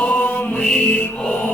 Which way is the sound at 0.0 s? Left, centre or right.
Left.